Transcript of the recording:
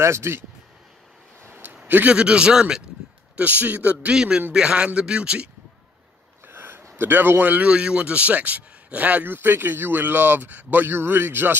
That's deep. He give you discernment to see the demon behind the beauty. The devil want to lure you into sex and have you thinking you in love, but you really just